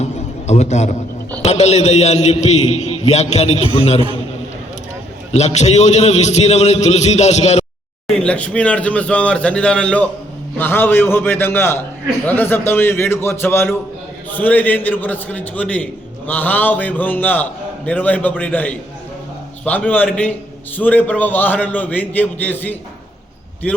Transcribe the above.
అవతారం దాటలేదయ్యా అని చెప్పి వ్యాఖ్యానించుకున్నారు. లక్షయోజన విస్తీర్ణమని తులసీదాస్ గారు. లక్ష్మీ నరసింహస్వామి వారి సన్నిధానంలో మహావైభవపేతంగా రథసప్తమి వేడుకోత్సవాలు సూర్య జయంతిని పురస్కరించుకొని మహావైభవంగా నిర్వహింపబడినాయి. స్వామివారిని సూర్యప్రభ వాహనంలో వేంచేపు చేసి.